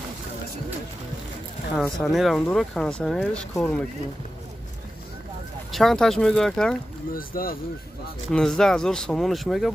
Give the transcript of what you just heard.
Кондиционерам дора, кондиционерш кор мекунад. Чанд таш мега, ака? 19 000 сомонаш мега.